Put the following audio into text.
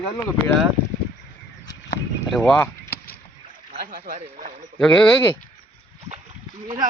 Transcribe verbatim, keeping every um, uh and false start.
घाल नको बिळात. अरे वा, घे घे घे.